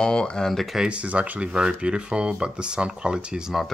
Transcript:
And the case is actually very beautiful, but the sound quality is not